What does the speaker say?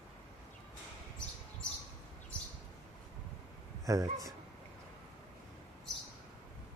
Evet.